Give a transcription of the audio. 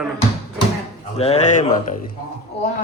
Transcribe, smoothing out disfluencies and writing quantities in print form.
જય માતાજી. ઓમ.